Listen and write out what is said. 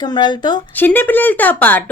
కెమెరాలతో చిన్నపిల్లలతో పాటు.